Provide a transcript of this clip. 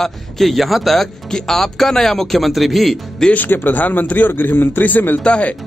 कि यहां तक कि आपका नया मुख्यमंत्री भी देश के प्रधानमंत्री और गृह मंत्री से मिलता है।